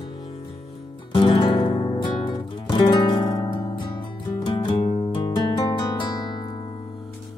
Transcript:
(no speech)